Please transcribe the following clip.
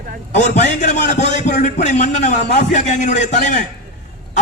ஒரு பயங்கரமான போதைப் பொருள் விற்பனை மன்னன், மாஃபியா கேங்கினுடைய தலைவன்.